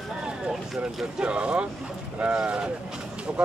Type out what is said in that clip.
시선은 저쪽. 하나.